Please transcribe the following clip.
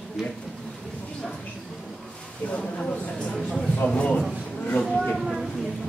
Є? Павло, жовтий.